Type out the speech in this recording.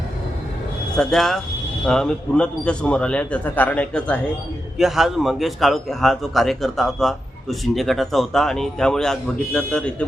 सध्या मी पुन्हा तुमच्या समोर आले आहे. त्याचं कारण एकच आहे की हा जो मंगेश काळोखे हा जो कार्यकर्ता होता तो शिंदे गटाचा होता आणि त्यामुळे आज बघितलं तर इथे.